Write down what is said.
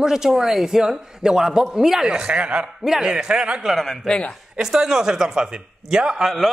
Hemos hecho una edición de Wallapop. ¡Míralo! Le dejé ganar. Míralo. Le dejé ganar claramente. Venga. Esta vez no va a ser tan fácil. Ya lo